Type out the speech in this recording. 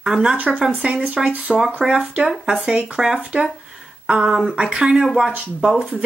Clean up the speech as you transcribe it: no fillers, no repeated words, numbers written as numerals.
I'm not sure if I'm saying this right, SaCrafter, S-A Crafter. I kind of watched both